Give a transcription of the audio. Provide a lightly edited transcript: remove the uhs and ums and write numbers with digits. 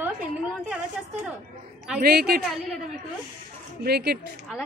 Pending లో ఉంటే ఎలా చేస్తారు? Break it. Value లేదా మీకు? Break it. అలా.